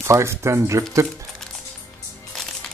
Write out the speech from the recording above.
510 drip tip.